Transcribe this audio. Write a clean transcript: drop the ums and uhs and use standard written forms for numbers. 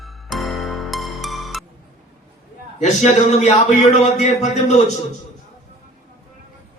యెషయా గ్రంథం 57వ అధ్యాయం 18వ వచనం.